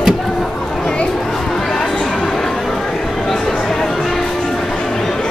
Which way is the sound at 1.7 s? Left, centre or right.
Centre.